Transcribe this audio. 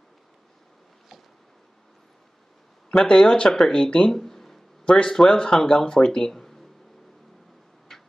Mateo chapter 18, verse 12 hanggang 14.